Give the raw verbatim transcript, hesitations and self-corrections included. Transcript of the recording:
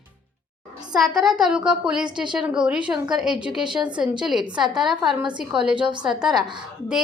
Satara taluka police station, Gaurishankar education संचलित Satara pharmacy college of Satara.